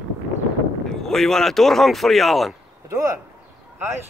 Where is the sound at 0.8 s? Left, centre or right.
Centre.